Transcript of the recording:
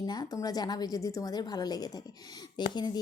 না, তোমরা জানাবে যদি তোমাদের ভালো লেগে থাকে। তো এখানে।